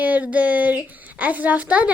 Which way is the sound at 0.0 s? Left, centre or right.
Centre.